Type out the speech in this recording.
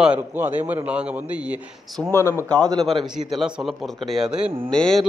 இருக்கும். அதே மாதிரி நாங்கள் வந்து சும்மா நம்ம காதில் வர விஷயத்தெல்லாம் சொல்ல போகிறது கிடையாது. நேரில்.